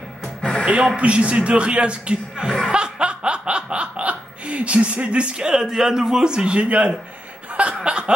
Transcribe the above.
Et en plus, j'essaie de réescalader. J'essaie d'escalader à nouveau, c'est génial.